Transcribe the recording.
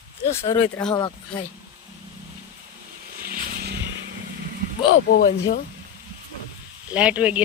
જો સરોત હવા ખાય, બહુ પવન છે. લાઈટ વહી.